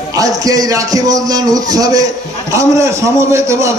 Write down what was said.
আজকে এই রাখি বন্ধন উৎসবে আমরা সমবেতভাবে।